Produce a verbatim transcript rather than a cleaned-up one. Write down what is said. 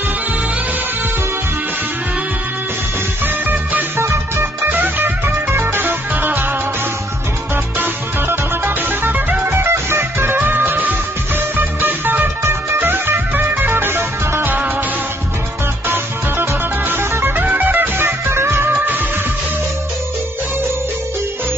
(no speech)